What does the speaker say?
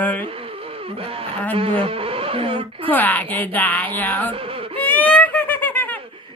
And the crocodile.